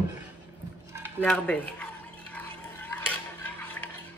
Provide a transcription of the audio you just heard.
לערבב.